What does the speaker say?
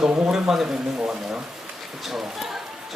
너무 오랜만에 뵙는 것 같나요? 그렇죠.